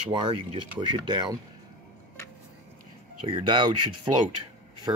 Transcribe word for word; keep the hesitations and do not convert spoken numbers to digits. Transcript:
Wire, you can just push it down. So your diode should float.